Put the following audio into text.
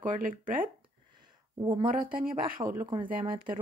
Garlic bread. ومرة تانية بقى هقول لكم إزاي عملت.